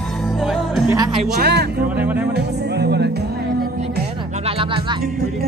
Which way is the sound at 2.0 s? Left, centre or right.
Centre.